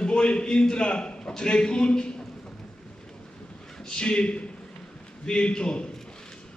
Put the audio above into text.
Război intră trecut și viitor.